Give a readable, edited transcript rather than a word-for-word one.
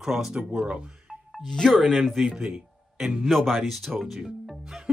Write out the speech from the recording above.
Across the world. You're an MVP and nobody's told you.